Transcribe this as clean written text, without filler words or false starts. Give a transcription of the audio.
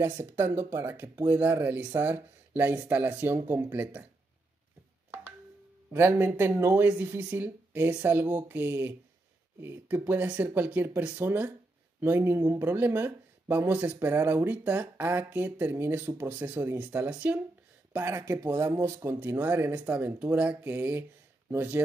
Aceptando para que pueda realizar la instalación completa. Realmente no es difícil, es algo que puede hacer cualquier persona, no hay ningún problema. Vamos a esperar ahorita a que termine su proceso de instalación para que podamos continuar en esta aventura que nos lleva.